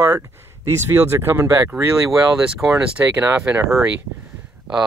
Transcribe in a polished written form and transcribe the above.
These fields are coming back really well. This corn is taking off in a hurry.